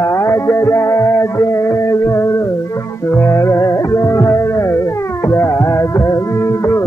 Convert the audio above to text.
Rajarajeshwara.